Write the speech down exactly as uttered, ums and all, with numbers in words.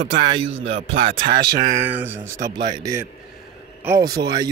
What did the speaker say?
Sometimes I use to apply tie shines and stuff like that. Also, I